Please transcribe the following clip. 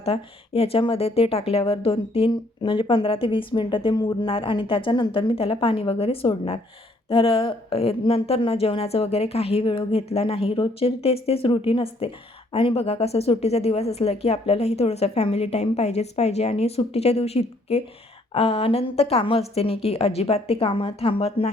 आता याच्यामध्ये ते टाकल्यावर 2-3 म्हणजे 15 ते 20 मिनटं ते मुरणार आणि त्याच्यानंतर मी त्याला पाणी वगैरे सोडणार. तर नंतर ना जेवणाचं वगैरे काही वेळ घेतला नाही. रोजचे तेच तेच रुटीन असते. आणि बघा कसं सुट्टीचा दिवस असला की आपल्यालाही थोडंसं फॅमिली टाईम पाहिजेच पाहिजे. आणि सुट्टीच्या दिवशी इतके अनंत कामं असते नाही की अजिबात ते कामं थांबत नाही.